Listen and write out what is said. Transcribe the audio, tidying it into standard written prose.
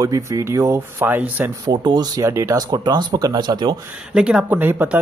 कोई भी video, files and photos या डेटास को ट्रांसफर करना चाहते हो, लेकिन आपको नहीं पता।